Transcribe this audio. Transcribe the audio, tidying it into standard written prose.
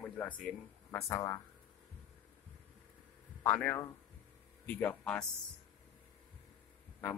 Mau jelasin masalah panel 3 pas.